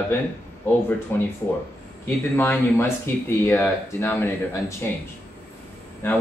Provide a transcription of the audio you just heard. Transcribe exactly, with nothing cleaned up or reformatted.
Over twenty-four. Keep in mind you must keep the uh, denominator unchanged. Now